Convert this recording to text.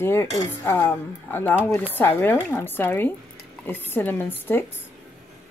There is, along with the sorrel, I'm sorry, it's cinnamon sticks.